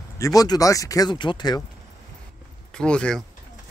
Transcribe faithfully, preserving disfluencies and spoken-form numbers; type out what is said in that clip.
이번 주 날씨 계속 좋대요. 들어오세요.